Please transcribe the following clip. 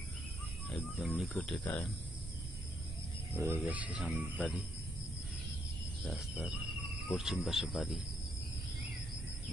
একদম নিকটে কারেন্ট হয়ে গেছে। সামনে বাড়ি, রাস্তার পশ্চিম পাশে বাড়ি।